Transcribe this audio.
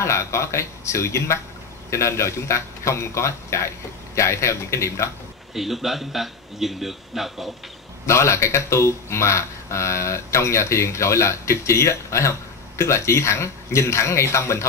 Là có cái sự dính mắc, cho nên rồi chúng ta không có chạy theo những cái niệm đó, thì lúc đó chúng ta dừng được đau khổ. Đó là cái cách tu mà trong nhà thiền gọi là trực chỉ đó, phải không? Tức là chỉ thẳng, nhìn thẳng ngay tâm mình thôi.